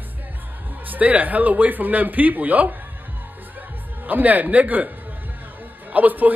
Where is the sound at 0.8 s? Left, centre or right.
Right.